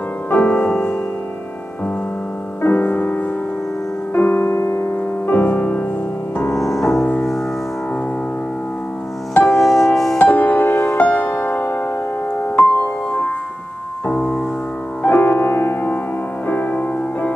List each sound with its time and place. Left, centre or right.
0.3 s music: left
0.6 s music: centre
2.6 s music: left
5.3 s music: left
6.5 s music: left
9.5 s music: centre
10.1 s music: left
15.0 s music: left